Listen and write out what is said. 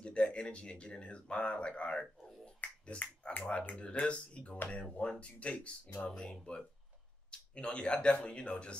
Get that energy and get in his mind, like, all right, this, I know how to do this. He going in 1-2 takes, you know what I mean? But, you know, yeah, I definitely, you know, just.